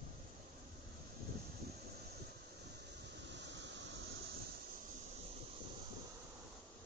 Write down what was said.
(no speech)